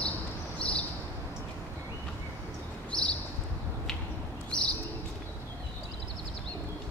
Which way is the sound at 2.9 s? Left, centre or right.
Centre.